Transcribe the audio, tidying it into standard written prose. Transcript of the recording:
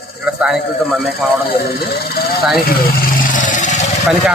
ఇక్కడ స్థానికులతో మమేకం అవడం జరిగింది. స్థానికులు పని.